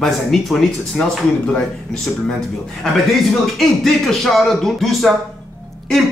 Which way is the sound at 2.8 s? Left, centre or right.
Centre.